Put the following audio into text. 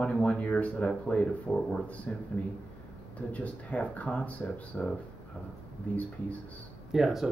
21 years that I played at Fort Worth Symphony to just have concepts of these pieces. Yeah, so.